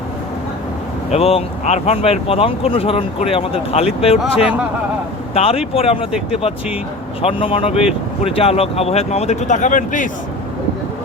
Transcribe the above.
এবং আরফান ভাইয়ের পদাঙ্ক অনুসরণ করে আমাদের খালিদ ভাই উঠছেন। তারই পরে আমরা দেখতে পাচ্ছি স্বর্ণমানবের পরিচালক আবু হায়াত মাহমুদ, একটু তাকাবেন প্লিজ।